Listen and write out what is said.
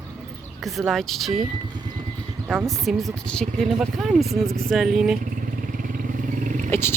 Kızılay çiçeği. Yalnız semizotu çiçeklerine bakar mısınız güzelliğine? Ay.